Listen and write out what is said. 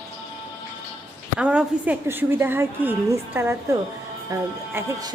আমার অফিসে একটা সুবিধা হয় কি, নিচতলা তো এক এক।